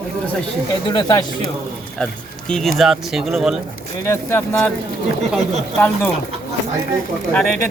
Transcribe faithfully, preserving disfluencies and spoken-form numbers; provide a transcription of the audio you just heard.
এই দুটো চারশো। আর কি কি জাত সেগুলো বলেন। এটা হচ্ছে আপনার কালদম, আর এটা।